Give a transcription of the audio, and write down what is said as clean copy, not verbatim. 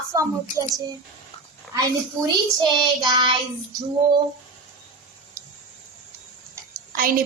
બાફવા મૂક્યા છે. આ એની પૂરી છે ગાઈઝ, જુઓ. આ એની.